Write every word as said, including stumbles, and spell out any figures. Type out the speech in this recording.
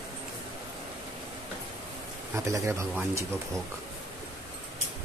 यहाँ पे लग रहा है भगवान जी को भोग।